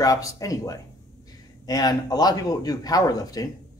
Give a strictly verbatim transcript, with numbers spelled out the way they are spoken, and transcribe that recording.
Straps anyway. And a lot of people do powerlifting.